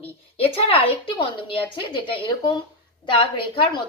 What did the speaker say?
এছাড়া আরেকটি বন্ধনী আছে যেটা এরকম দাগ রেখার মতো।